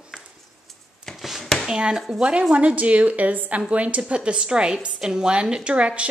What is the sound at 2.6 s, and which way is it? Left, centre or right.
A woman's voice, right.